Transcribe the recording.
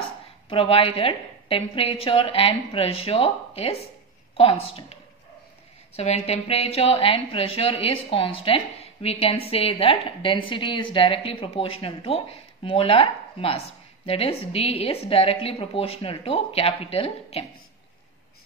Provided temperature and pressure is constant. So when temperature and pressure is constant, we can say that density is directly proportional to molar mass. That is, D is directly proportional to capital M.